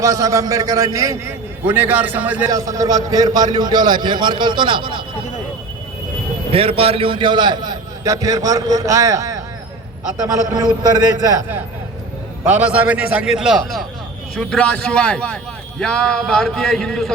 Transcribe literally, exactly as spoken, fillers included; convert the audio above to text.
बाबासाहेब आंबेडकरांनी गुन्हेगार समजलेल्या संदर्भात फेरफार लिहून ठेवलाय. फेरफार कळतो ना? फेरफार लिहून ठेवलाय. त्या फेरफार काय? आता मला तुम्ही उत्तर द्यायचं आहे. बाबासाहेबांनी सांगितलं, शूद्राशिवाय या भारतीय हिंदू.